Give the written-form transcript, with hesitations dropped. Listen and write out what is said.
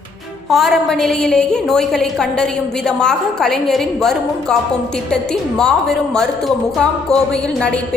ஆரம்ப நிலையிலேயே நோய்களை கண்டறியும் விதமாக கலைஞரின் வருமுன் காப்போம் திட்டத்தின் மாபெரும் மருத்துவ முகாம் கோவையில்.